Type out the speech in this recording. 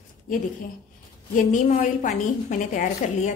ये देखिए, ये नीम ऑयल पानी मैंने तैयार कर लिया।